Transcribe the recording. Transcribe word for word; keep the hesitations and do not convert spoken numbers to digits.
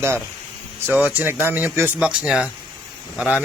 So, chinek namin yung fuse box niya. Marami.